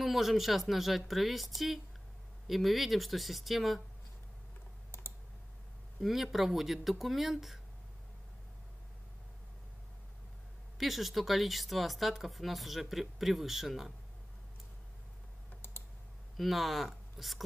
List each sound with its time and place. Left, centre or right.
0.0 s speech: centre
5.9 s speech: centre
10.8 s speech: centre
15.5 s computer keyboard: left
16.3 s speech: centre